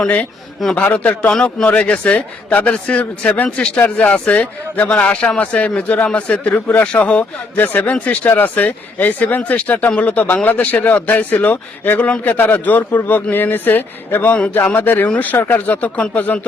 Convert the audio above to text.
ভারতের টনক নড়ে গেছে। তাদের সেভেন সিস্টার যে আছে, যেমন আসাম আছে, মিজোরাম আছে, ত্রিপুরা সহ যে সেভেন সিস্টার আছে, এই সেভেন সিস্টারটা মূলত বাংলাদেশের অধ্যায় ছিল। এগুলোকে তারা জোরপূর্বক নিয়ে নিছে এবং আমাদের ইউনূস সরকার যতক্ষণ পর্যন্ত।